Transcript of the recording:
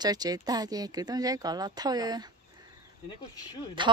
Tsaws tsev tag ces kwv Tooj Zeb kom los thauj.